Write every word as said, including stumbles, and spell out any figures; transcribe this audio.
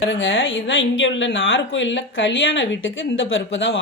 பாருங்க, இதுதான் இங்கே உள்ள நாகர்கோயிலில் கல்யாண வீட்டுக்கு இந்த பருப்பு தான்.